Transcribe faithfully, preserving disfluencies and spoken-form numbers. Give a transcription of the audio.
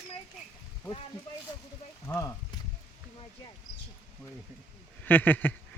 माहिती आहे का? होच की. तानुबाई दगडूबाई. हां. ती माझी आजी. होय.